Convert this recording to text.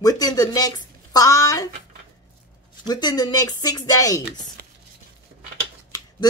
Within the next 6 days. The